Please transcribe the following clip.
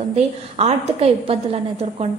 ఆర్థిక ఇబ్బందులను ఎదుర్కొంటారు.